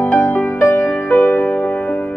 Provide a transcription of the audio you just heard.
(no speech)